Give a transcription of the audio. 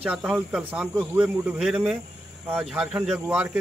चाहता हूँ कि कल शाम को हुए मुठभेड़ में झारखंड जगुआर के